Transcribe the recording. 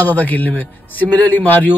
आता था खेलने में। Similarly Mario.